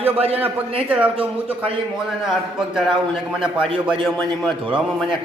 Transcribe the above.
બારીઓના પગ નહીં ચડાવતો હું તો, ખાલી મોનાના હાથ પગ ચડાવું ને કે મને પાડીઓ બાડીઓમાં ને એમાં ધોળવામાં મને.